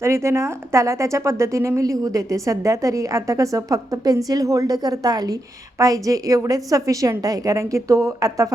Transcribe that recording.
तर इथे ना त्याला त्याच्या पद्धतीने मी लिहू देते. सध्या तरी आता कसं फक्त पेन्सिल होल्ड करता आली पाहिजे एवढेच सफिशियंट आहे, कारण की तो आता.